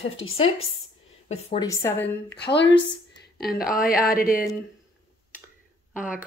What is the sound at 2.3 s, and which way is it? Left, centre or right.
Speech, left.